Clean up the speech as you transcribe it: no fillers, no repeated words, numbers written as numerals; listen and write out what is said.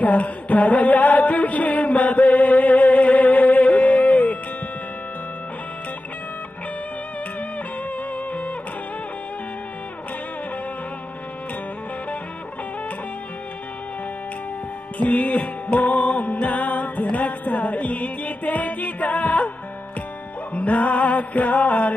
が輝く日まで。疑問なんてなくただ生きてきた。流れ。